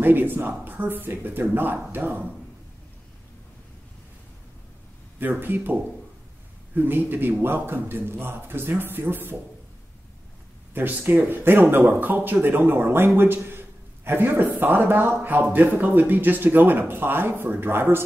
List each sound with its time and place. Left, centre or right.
0.0 s speech: right
5.2 s speech: right
10.7 s speech: right